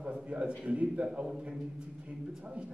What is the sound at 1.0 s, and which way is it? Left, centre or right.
A man's voice, centre.